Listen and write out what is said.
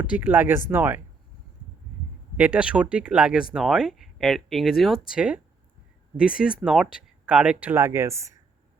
সঠিক লাগেজ নয়। এটা সঠিক লাগেজ নয় এর ইংরেজি হচ্ছে, "This is not correct luggage."